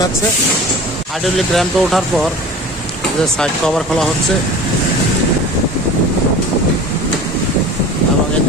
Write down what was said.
যাচ্ছে। হাইড্রোলিক র্যাম্পে ওঠার পর যে সাইড কভার খোলা হচ্ছে এবং।